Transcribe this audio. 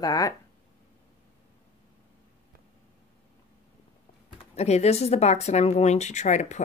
That. Okay, this is the box that I'm going to try to put.